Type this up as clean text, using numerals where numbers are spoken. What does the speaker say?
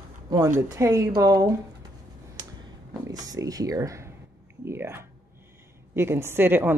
On the table. Let me see here. Yeah. You can sit it on